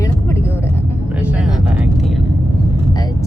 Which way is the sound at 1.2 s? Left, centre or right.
Centre.